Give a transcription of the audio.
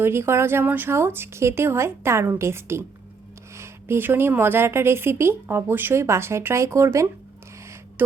তৈরি করা যেমন সহজ, খেতে হয় দারুণ টেস্টি। ভীষণই মজার একটা রেসিপি, অবশ্যই বাসায় ট্রাই করবেন। তো।